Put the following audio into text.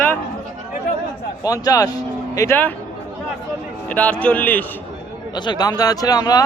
50। এটা 48। দর্শক দাম জানাচ্ছিলাম আমরা।